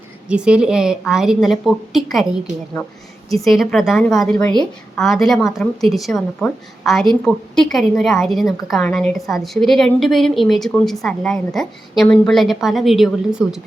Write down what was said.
Gizele Aryan ഇന്നലെ പൊട്ടിക്കരയുകയായിരുന്നു. Gizele പ്രധാന വാതിൽ വഴി ആദില മാത്രം തിരിച്ചു വന്നപ്പോൾ ആര്യൻ പൊട്ടിക്കരയുന്ന ഒരു ആര്യനെ നമുക്ക് കാണാനായിട്ട് സാധിച്ചു. ഇവർ രണ്ടുപേരും ഇമേജ് കോൺഷ്യസ് അല്ല എന്നത് ഞാൻ മുൻപുള്ള എന്റെ പല വീഡിയോകളിലും സൂചിപ്പിച്ചു.